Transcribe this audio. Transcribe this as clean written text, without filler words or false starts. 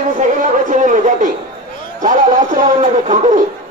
సెకండ్లకు వచ్చింది మెజార్టీ. చాలా లాస్ట్ లో ఉన్నది కంపెనీ.